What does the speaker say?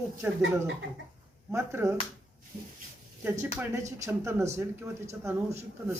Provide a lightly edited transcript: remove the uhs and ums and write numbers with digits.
उपचार दिला जातो. मात्र त्याची पळण्याची क्षमता नसेल किंवा त्याच्यात अनुवंशिकता नसेल.